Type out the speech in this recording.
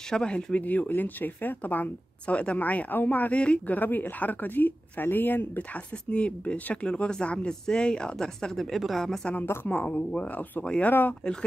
شبه الفيديو اللي انت شايفاه. طبعا سواء ده معايا أو مع غيري، جربي الحركة دي، فعليا بتحسسني بشكل الغرزة عامل إزاي، أقدر استخدم إبرة مثلا ضخمة أو صغيرة. الخيط.